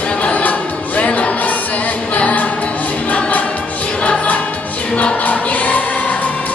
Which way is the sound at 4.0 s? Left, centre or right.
Left.